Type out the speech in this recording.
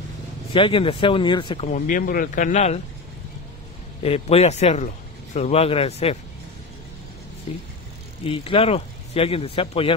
Si alguien desea unirse como miembro del canal, puede hacerlo. Se los voy a agradecer, ¿sí? Y claro, si alguien desea apoyar.